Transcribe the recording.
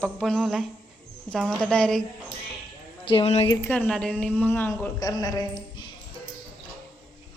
स्वयंपाक बनवला आहे. जाऊन आता डायरेक्ट जेवण वगैरे करणार आहे आणि मग आंघोळ करणार आहे मी.